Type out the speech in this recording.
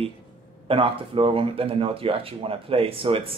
an octave lower than the note you actually want to play. So it's